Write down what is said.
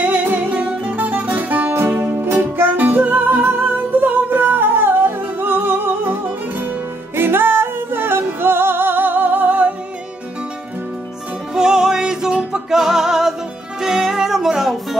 Cantando dobrado e nada me dói. Se pois um pecado ter amor ao